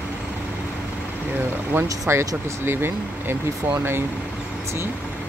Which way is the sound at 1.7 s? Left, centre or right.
Right.